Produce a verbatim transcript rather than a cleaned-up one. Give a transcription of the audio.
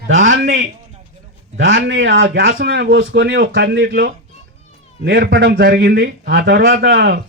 దాన్ని దాన్ని ఆ గ్యాస్ నూనె పోసుకొని ఒక కందిట్లో నేర్పడం జరిగింది. ఆ తర్వాత.